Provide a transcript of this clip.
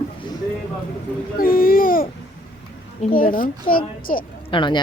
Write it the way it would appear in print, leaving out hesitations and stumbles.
എന്താടാ? ആണോ? ഞാൻ.